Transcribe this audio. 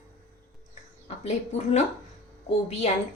आपले पूर्ण कोबी आणि